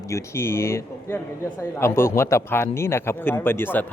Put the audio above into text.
อยู่ที่ อำเภอหัวตะพานนี้นะครับ ขึ้นประดิษฐ